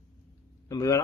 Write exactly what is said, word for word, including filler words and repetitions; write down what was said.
And moving